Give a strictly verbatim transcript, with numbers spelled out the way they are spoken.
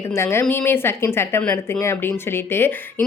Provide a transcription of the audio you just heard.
இருந்தாங்க, மீமே சாக்கின் சட்டம் நடத்துங்க அப்படின்னு சொல்லிட்டு.